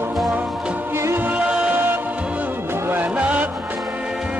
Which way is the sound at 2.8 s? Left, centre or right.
Right.